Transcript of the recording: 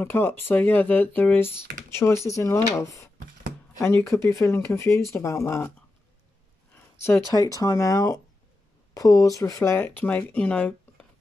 Cups. So yeah, there is choices in love, and you could be feeling confused about that. So take time out, pause, reflect, make, you know,